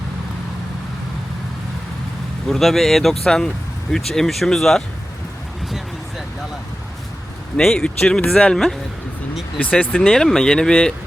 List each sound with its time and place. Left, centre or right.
2.5 s speech: centre
7.6 s speech: centre
9.6 s speech: left
10.0 s speech: centre